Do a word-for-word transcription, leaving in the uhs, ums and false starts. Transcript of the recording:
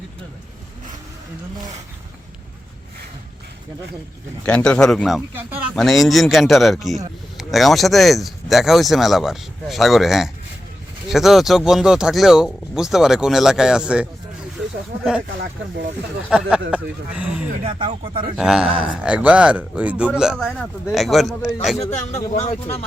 Canter Faruk নাম, মানে engine Canter আর কি। দেখ, আমার সাথে দেখা হয়েছে মেলাবার সাগরে। হ্যাঁ, সে তো চোখ বন্ধ থাকলেও বুঝতে পারে কোন এলাকায় আছে। হ্যাঁ, একবার ওই দুবলা একবার এক-